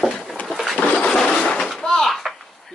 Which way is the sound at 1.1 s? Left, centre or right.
Centre.